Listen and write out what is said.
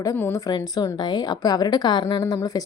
കൂടെ 3 ഫ്രണ്ട്സും ഉണ്ടായി. അപ്പോൾ അവരുടെ കാറിനാണ് നമ്മൾ.